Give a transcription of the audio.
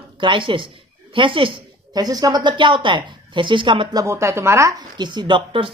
Crisis. Thesis, thesis का मतलब क्या होता है? थेसिस का मतलब होता है तुम्हारा किसी डॉक्टर।